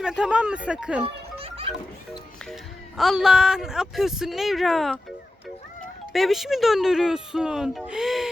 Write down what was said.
Tamam mı sakın? Allah, ne yapıyorsun Nevra? Bebişi mi döndürüyorsun?